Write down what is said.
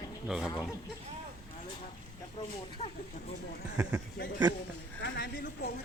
ดูครับผม จะโปรโมท ร้านไหนพี่ลูกโป่ง